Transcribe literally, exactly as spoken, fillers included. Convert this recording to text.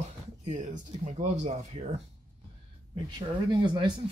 Is take my gloves off here, make sure everything is nice and